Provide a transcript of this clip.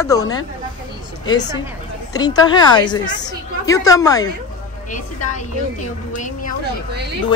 Né? Esse, R$ 30 esse. E o tamanho? Esse daí eu tenho do M ao G. Do